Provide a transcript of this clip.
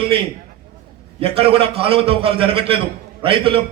ఎక్కడ కూడా కాలువ తవ్వకాలు జరగట్లేదు. రైతుల.